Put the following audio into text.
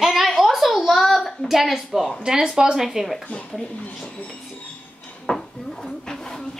And I also love Dennis Ball. Dennis Ball is my favorite. Come on, put it in here so we can see. No, no, no, no.